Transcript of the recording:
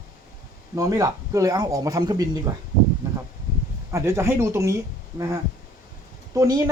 นอนไม่หลับก็เลยเอาออกมาทำเครื่องบินดีกว่านะครับ อ่ะเดี๋ยวจะให้ดูตรงนี้นะฮะ ตัวนี้